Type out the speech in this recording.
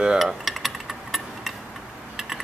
Yeah.